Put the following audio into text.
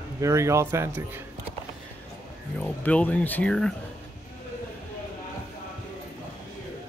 Very authentic. The old buildings here.